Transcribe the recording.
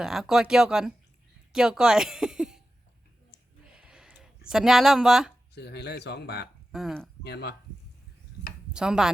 เอาก้อยเกี่ยวก่อน เกี่ยวก้อย สัญญาแล้วบ่ ซื้อให้เลย2 บาท แม่นบ่ 2 บาท